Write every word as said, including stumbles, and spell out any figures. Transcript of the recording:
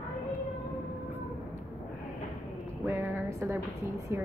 Where celebrities here.